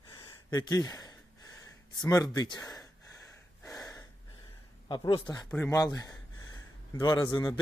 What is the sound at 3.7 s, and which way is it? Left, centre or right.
Gasp, centre.